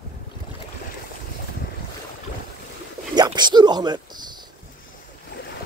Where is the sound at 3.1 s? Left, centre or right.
Centre.